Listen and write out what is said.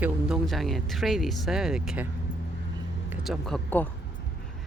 운동장에 trail 있어요. 이렇게 좀 걷고.